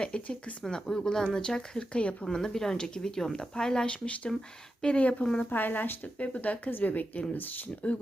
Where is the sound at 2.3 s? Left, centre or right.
Centre.